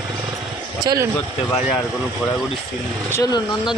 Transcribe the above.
চলুন। করতে বাজার কোনো ঘোরাঘুরি সিন নেই। চলুন অন্য।